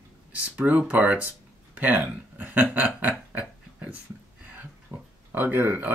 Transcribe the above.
Sprue parts pen. I'll get it.